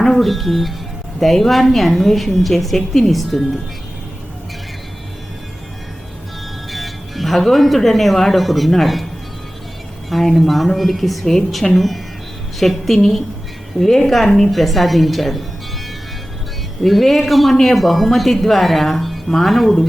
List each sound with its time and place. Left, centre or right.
0.0 s speech: centre
6.7 s speech: centre
10.1 s speech: centre
16.8 s speech: centre